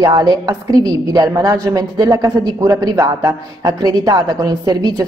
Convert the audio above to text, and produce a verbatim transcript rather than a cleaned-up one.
Ascrivibile al management della casa di cura privata, accreditata con il servizio.